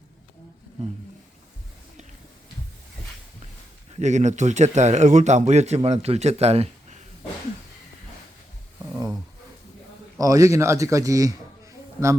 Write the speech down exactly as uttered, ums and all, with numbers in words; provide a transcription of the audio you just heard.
음. 여기는 둘째 딸, 얼굴도 안 보였지만 둘째 딸. 어, 어 여기는 아직까지 남.